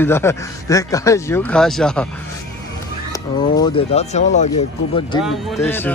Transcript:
དེ་ག་ཞུ་ག་ཤ། ཨོ་དེ་ད་ཚེ་དབང་ལགས་ཀྱི་སྐུ་པར་བསྒྲིགས་ནས་དེ་ཞུ།